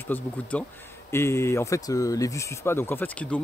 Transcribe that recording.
Je passe beaucoup de temps. Et en fait, les vues suivent pas. Donc en fait, ce qui est dommage,